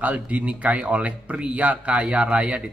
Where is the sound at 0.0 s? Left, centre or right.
Right.